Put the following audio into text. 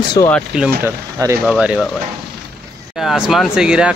108 kilometre. अरे बाबा रे बाबा, आसमान से गिरा।